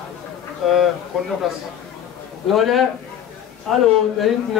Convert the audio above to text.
Konnte noch das. Leute, hallo, da hinten.